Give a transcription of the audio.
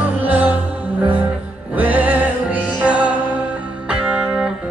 Love right where we are.